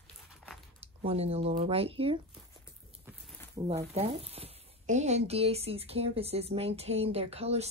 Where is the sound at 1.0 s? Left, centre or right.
Right.